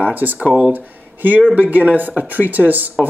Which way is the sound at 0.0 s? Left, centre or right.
Right.